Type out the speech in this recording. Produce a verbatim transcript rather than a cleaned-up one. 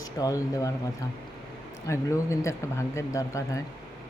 Stall দেওয়ার কথা। এগুলোও কিন্তু একটা ভাগ্যের দরকার হয়।